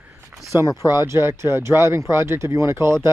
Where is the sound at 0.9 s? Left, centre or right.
Right.